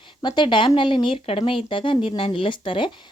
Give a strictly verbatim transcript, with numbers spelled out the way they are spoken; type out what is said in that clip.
ಮತ್ತು ಡ್ಯಾಮ್ನಲ್ಲಿ ನೀರು ಕಡಿಮೆ ಇದ್ದಾಗ ನೀರನ್ನ ನಿಲ್ಲಿಸ್ತಾರೆ.